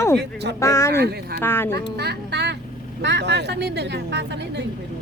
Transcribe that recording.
ปลานี่ปลานี่ ตาตาป้าป้าสักนิดหนึ่งอ่ะป้าสักนิดหนึ่ง